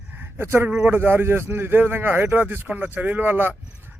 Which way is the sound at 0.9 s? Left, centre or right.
Right.